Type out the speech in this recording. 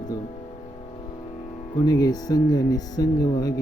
ಕೊನೆಗೆ ಸಂಘ ನಿಸ್ಸಂಗವಾಗಿ.